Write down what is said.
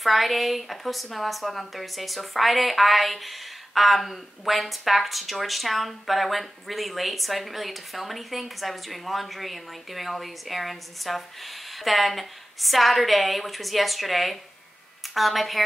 Friday, I posted my last vlog on Thursday, so Friday I went back to Georgetown, but I went really late, so I didn't really get to film anything because I was doing laundry and like doing all these errands and stuff. Then Saturday, which was yesterday, my